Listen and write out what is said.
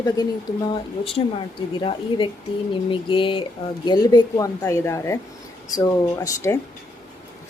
ಬಗ್ಗೆ ನೀವು ತುಂಬ ಯೋಚನೆ ಮಾಡ್ತಿದ್ದೀರಾ. ಈ ವ್ಯಕ್ತಿ ನಿಮಗೆ ಗೆಲ್ಲಬೇಕು ಅಂತ ಇದ್ದಾರೆ. ಸೊ ಅಷ್ಟೇ.